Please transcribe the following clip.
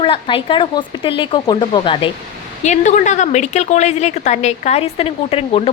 Thycaud ഹോസ്പിറ്റലിലേക്കോ കൊണ്ടുപോകാതെ എന്തുകൊണ്ടാകാം medical കോളേജിലേക്ക് തന്നെ കാര്യസ്ഥനും കൂട്ടരും?